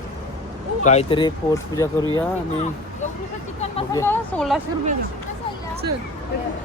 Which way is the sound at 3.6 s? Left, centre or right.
Centre.